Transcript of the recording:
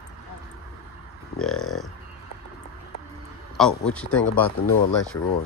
Yeah. Oh, what you think about the new electric roller?